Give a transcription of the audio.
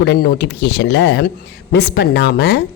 நோட்டிஃபிகேஷனில் மிஸ் பண்ணாமல்.